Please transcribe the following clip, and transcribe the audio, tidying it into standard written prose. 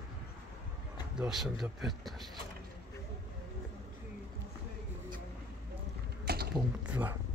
Od 8 do 15. Punkt 2.